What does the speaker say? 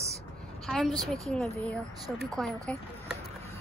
Hi, I'm just making a video, so be quiet, okay?